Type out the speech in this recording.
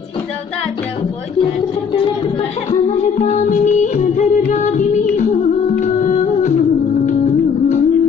আমার কামিনী অধর রাগিনী হো।